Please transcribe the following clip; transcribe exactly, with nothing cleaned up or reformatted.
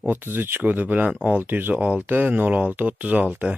O'ttiz uch kodi bilan olti yuz olti nol olti o'ttiz olti.